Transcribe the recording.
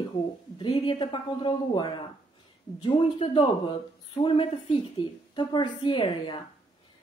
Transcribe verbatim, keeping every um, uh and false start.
Dridhje të pakontrolluara, gjunjë të dobët, sulme të fiktit, të përziera.